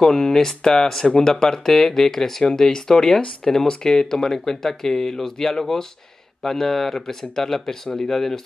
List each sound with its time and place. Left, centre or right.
0.0 s speech: centre